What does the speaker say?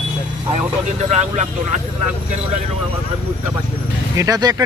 আর অতদিন ধরে আগুন লাগতো না, আজকে আগুন কেন লাগলো আমি বুঝতে পারছি না। এটাতে একটা।